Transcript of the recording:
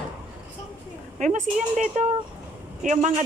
May museum dito. Yung mga